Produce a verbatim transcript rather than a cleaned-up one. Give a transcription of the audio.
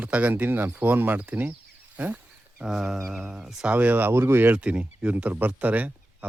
ತಗೊಂತೀನಿ, ನಾನು ಫೋನ್ ಮಾಡ್ತೀನಿ. ಆ, ಸಾವಯವ ಅವ್ರಿಗೂ ಹೇಳ್ತೀನಿ, ಇಂಥವ್ರು ಬರ್ತಾರೆ.